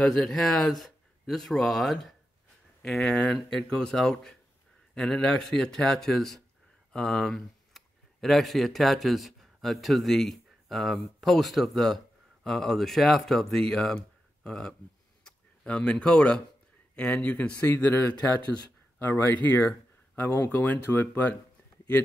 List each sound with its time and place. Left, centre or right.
0.0 s speech: centre
15.2 s a sound: centre
16.9 s a man's voice: centre